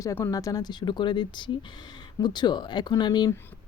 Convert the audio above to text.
এখন নাচানাচি শুরু করে দিচ্ছি, বুঝছো? এখন আমি।